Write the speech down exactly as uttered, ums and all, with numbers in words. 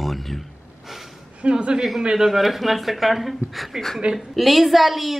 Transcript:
Nossa, eu fico com medo agora com essa cara. Fico com medo. Lisa, Lisa.